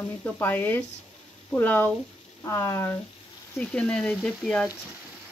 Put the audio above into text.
আমি তো পায়েস, পোলাও আর চিকেনের এই যে পেঁয়াজ।